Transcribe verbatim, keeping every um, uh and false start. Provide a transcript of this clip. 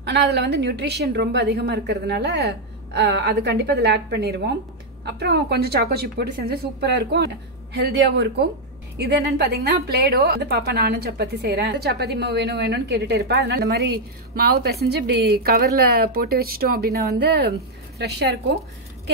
ஆனால் அதில் வந்து நியூட்ரிஷன் ரொம்ப அதிகமாக இருக்கிறதுனால அது கண்டிப்பாக அதில் ஆட் பண்ணிடுவோம். அப்புறம் கொஞ்சம் சாக்கோ சிப் போட்டு செஞ்சு சூப்பராக இருக்கும், ஹெல்த்தியாகவும் இருக்கும். இது என்னன்னு பார்த்தீங்கன்னா பிளேடோ. வந்து பாப்பா நானும் சப்பாத்தி செய்கிறேன், சப்பாத்தி மாவு வேணும் வேணும்னு கேட்டுட்டே இருப்பேன். அதனால இந்த மாதிரி மாவு பிசைஞ்சு இப்படி கவரில் போட்டு வச்சிட்டோம் அப்படின்னா வந்து ஃப்ரெஷ்ஷாக இருக்கும்.